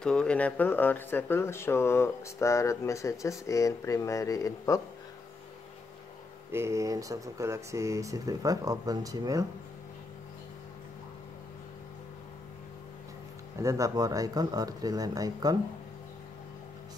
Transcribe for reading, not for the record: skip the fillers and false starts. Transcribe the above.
To enable or disable show starred messages in primary inbox in Samsung Galaxy Z Flip 5, open Gmail and then tap more icon or three line icon.